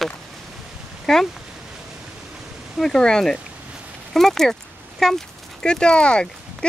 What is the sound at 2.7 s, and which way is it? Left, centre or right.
Speech, centre.